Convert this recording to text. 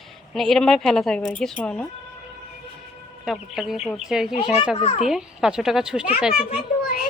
মানে এরমভাবে ফেলা থাকবে আর কি, শোয়ানো। কাপড়টা দিয়ে করছে আর কি, বিছানা চাদর দিয়ে। কাছো টাকা ছুটতে চাইছে।